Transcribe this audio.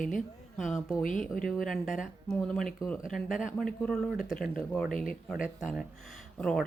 പോയി ഒരു 2.5-3 മണിക്കൂർ, 2.5 മണിക്കൂറോളം എടുത്തിട്ടുണ്ട് ബോഡയിൽ അവിടെ എത്താൻ. റോഡ്.